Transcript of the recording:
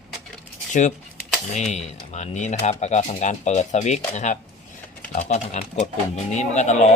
ชึบนี่ประมาณนี้นะครับ แล้วก็ทำการเปิดสวิตช์นะครับ เราก็ทำการกดปุ่มตรงนี้มันก็จะร้อน